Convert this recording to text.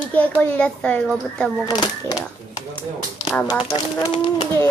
이게 걸렸어요. 이거부터 먹어볼게요. 아, 맛없는 게.